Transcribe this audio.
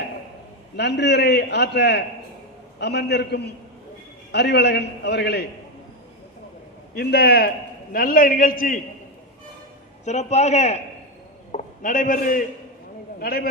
நன்றியுரை ஆற்ற அமர்ந்திருக்கும் அறிவழகன் அவர்களே, இந்த நல்ல நிகழ்ச்சி சிறப்பாக நடைபெற.